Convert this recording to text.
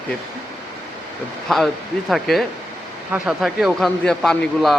থাকে, ঠাসা থাকে, ওখান দিয়ে পানিগুলা।